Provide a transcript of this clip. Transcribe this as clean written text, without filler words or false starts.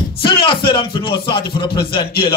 See me I say them for no Sarge for represent.